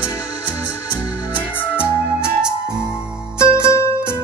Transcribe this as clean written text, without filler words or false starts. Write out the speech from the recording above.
(no speech)